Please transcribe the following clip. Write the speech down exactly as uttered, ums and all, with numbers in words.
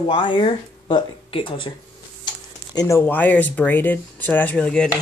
Wire, but get closer. And the wire is braided, so that's really good.